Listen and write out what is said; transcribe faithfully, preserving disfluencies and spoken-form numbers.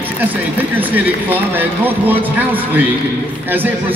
S A Figure Skating Club and Northwoods House League as they present.